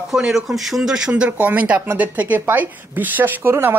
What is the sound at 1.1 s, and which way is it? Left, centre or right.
A man's voice, right.